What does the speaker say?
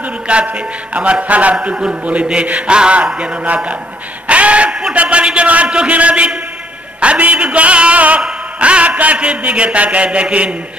কাছে আমার সালামটুকুন বলে দে, আর যেন না কাঁদে, এক ফোঁটা পানি যেন আর চোখে না দিক। হাবিব গো, আকাশের দিকে তাকায় দেখেন।